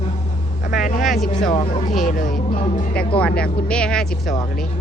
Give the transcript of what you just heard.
ประมาณ52โอเคเลย แต่ก่อนน่ะคุณแม่52นี่